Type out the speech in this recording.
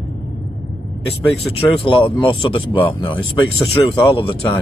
He speaks the truth a lot, most of the, well, no, he speaks the truth all of the time.